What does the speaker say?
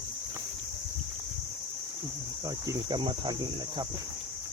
ก็กินกำมะถันนะครับ